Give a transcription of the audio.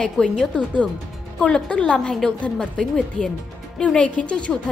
Quấy nhiễu tư tưởng, cô lập tức làm hành động thân mật với Nguyệt Thiền. Điều này khiến cho chủ thần.